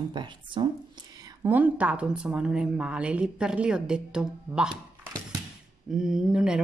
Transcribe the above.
Perso. Montato, insomma, non è male. Lì per lì ho detto, bah, non ero.